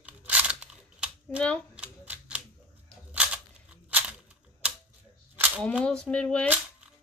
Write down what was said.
No. Almost midway.